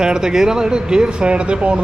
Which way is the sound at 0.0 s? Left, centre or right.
Centre.